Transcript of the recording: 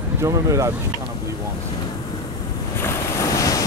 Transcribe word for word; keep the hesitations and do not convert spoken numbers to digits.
Do you remember that I cannot believe one?